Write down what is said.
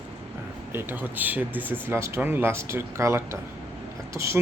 এটা হচ্ছে this is last one. লাস্টের কালারটা এত সুন্দর।